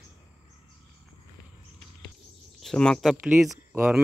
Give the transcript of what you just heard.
सो मागता please government.